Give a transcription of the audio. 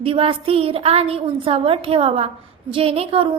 दिवा स्थिर आणि उंचावर ठेवावा, जेणेकरून.